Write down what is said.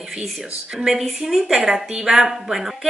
Beneficios. Medicina integrativa, bueno, ¿qué